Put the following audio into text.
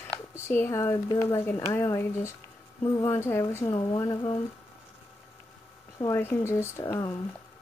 See how I build like an item? I can just move on to every single one of them. Or I can just